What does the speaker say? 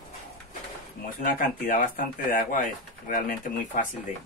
Como es una cantidad bastante de agua, es realmente muy fácil de